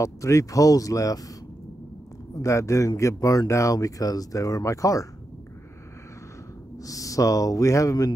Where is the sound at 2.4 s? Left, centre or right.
Left.